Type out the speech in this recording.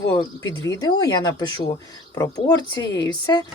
Під відео я напишу пропорції і все.